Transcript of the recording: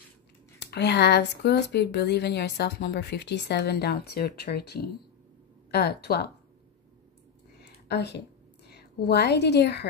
We have Squirrel Spirit, Believe in Yourself, number 57 down to 13, 12. Okay. Why did it hurt?